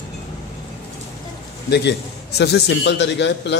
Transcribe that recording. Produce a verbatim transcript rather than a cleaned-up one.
देखिए सबसे सिंपल तरीका है, प्लस।